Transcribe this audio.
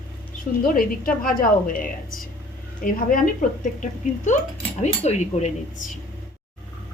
সুন্দর এই দিকটা ভাজাও হয়ে গেছে। এইভাবে আমি প্রত্যেকটা কিন্তু আমি তৈরি করে নিচ্ছি।